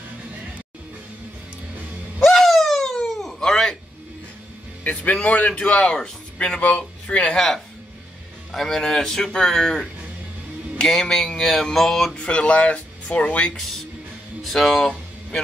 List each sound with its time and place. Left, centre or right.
2.2 s wail: centre
4.8 s speech: left
7.3 s a man's voice: centre
12.2 s speech: left
14.4 s speech: centre